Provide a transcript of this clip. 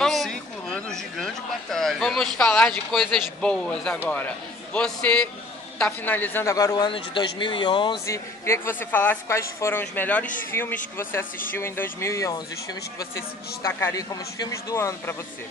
5 anos de grande batalha. Vamos falar de coisas boas agora. Você está finalizando agora o ano de 2011. Queria que você falasse quais foram os melhores filmes que você assistiu em 2011. Os filmes que você se destacaria como os filmes do ano para você.